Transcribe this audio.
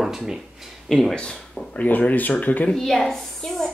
To me. Anyways, are you guys ready to start cooking? Yes. Do it.